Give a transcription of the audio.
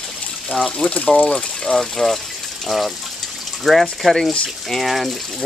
With a bowl of grass cuttings and